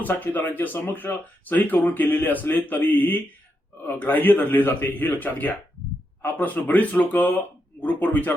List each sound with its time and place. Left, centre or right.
0.0 s speech: left